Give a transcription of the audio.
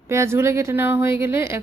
পেঁয়াজগুলো কেটে নেওয়া হয়ে গেলে।